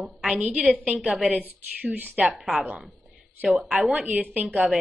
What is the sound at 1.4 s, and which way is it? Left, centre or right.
Speech, right.